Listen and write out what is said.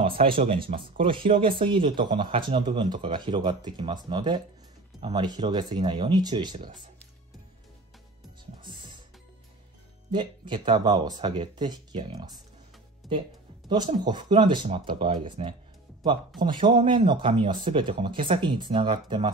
は最小限にします。これを広げすぎるとこの端の部分とかが広がってきますので、あまり広げすぎないように注意してください。します。で、毛束を下げて引き上げます。で、どうしてもこう膨らんでしまった場合ですね、は、この表面の髪はすべてこの毛先につながってま